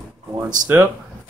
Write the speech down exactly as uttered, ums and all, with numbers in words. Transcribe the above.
One step.